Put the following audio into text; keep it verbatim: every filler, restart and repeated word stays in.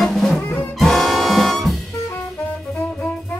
(no speech)